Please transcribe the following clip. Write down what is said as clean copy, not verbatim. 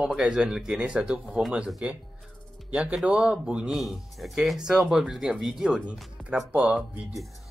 Orang pakai exhaust NLK ni, satu performance, okay. Yang kedua bunyi. Okay, so hampa boleh tengok video ni, kenapa video.